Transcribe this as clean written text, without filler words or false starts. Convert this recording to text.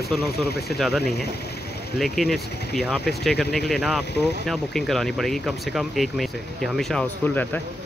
900 रुपये से ज़्यादा नहीं है। लेकिन इस यहाँ पे स्टे करने के लिए ना आपको ना बुकिंग करानी पड़ेगी कम से कम एक महीने से। ये हमेशा हाउसफुल रहता है।